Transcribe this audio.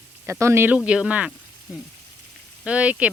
แต่ต้นนี้ลูกเยอะมาก เลยเก็บ